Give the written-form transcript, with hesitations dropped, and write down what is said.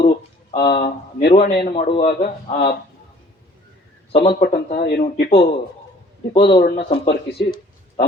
ಆ ನಿರ್ವಹಣೆಯನ್ನು ಮಾಡುವಾಗ ಆ ಸಂಬಂಧಪಟ್ಟಂತಹ ಏನು ಡಿಪೋದವರನ್ನ ಸಂಪರ್ಕಿಸಿ.